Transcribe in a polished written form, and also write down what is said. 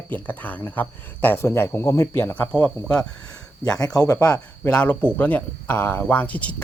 เปลี่ยนกระถางนะครับ แต่ส่วนใหญ่ผมก็ไม่เปลี่ยนหรอกครับ เพราะว่าผมก็ อยากให้เขาแบบว่าเวลาเราปลูกแล้วเนี่ย วางชิดๆ